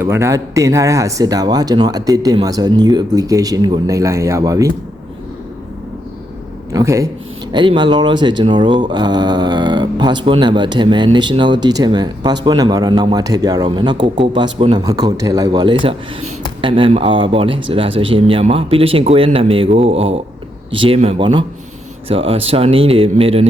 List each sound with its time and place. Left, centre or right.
0.0 s speech: centre
6.7 s speech: centre